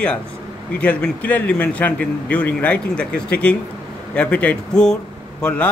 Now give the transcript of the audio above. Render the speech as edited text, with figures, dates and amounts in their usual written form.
It has been clearly mentioned during writing the case taking, appetite poor for